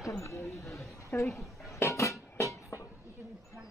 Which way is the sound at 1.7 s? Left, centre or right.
Left.